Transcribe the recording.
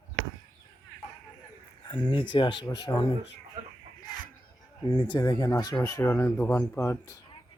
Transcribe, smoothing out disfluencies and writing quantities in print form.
আর নিচে আশেপাশে অনেক, নিচে দেখেন আশেপাশে অনেক দোকানপাট।